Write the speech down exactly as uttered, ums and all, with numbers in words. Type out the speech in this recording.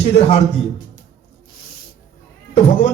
ঋষিদের হাড় দিয়ে। তো ভগবান।